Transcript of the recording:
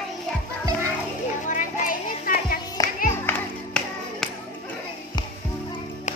Orang tua ini tak.